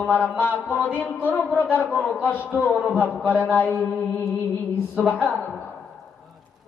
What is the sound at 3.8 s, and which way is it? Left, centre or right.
Mantra, centre.